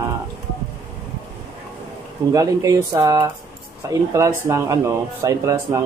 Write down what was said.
Kung galing kayo sa entrance ng ano, sa entrance ng